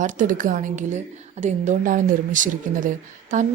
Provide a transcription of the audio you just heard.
വാർത്തെടുക്കുകയാണെങ്കിൽ അത് എന്തുകൊണ്ടാണ് നിർമ്മിച്ചിരിക്കുന്നത്? തന്നെ.